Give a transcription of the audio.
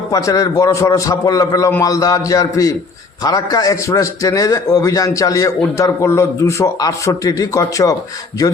পাচারের বড়সড় সাফল্য পেল মালদা জিআরপি। ফারাক্কা এক্সপ্রেস ট্রেনের অভিযান চালিয়ে উদ্ধার করল 268টি কচ্ছপ। যদি।